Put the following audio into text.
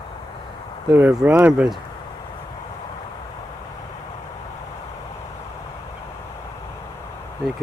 The River Ironbridge. You can